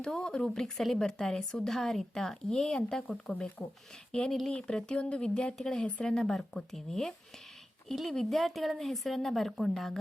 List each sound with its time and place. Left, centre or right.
0.0 s speech: centre
8.1 s a woman's voice: centre